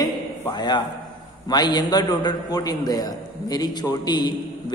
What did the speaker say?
पाया। My younger daughter put in there, मेरी छोटी।